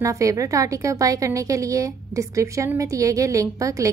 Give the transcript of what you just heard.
अपना favourite article bye करने के लिए डिस्क्रिप्शन में दिए गए लिंक पर क्लिक।